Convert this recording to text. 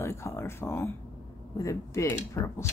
Really colorful with a big purple.